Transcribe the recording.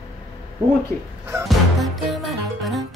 로건킥.